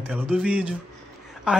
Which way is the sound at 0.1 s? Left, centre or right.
Centre.